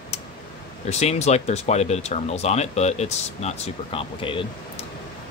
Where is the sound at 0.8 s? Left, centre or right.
Left.